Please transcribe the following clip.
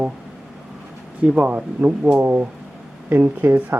คีย์บอร์ด Nuvo NK3